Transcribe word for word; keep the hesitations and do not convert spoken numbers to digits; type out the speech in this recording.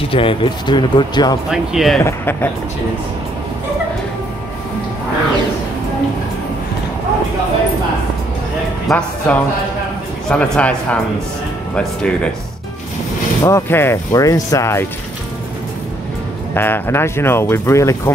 You, David, for doing a good job. Thank you. Cheers. Masks on, sanitise hands, let's do this. Okay, we're inside. Uh, and as you know, we've really come